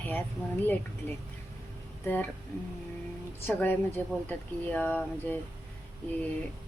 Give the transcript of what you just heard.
आहे आज, म्हणून लेट उठले. तर सगळे म्हणजे बोलतात की म्हणजे.